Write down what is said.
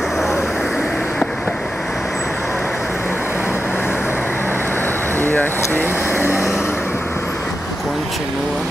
E aqui continua.